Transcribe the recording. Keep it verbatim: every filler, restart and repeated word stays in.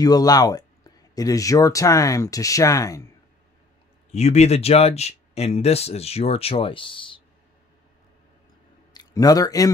You allow it. It is your time to shine. You be the judge, and this is your choice. Another image.